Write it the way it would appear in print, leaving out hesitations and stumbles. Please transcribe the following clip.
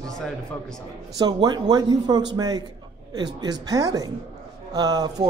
Decided to focus on. So what you folks make is padding for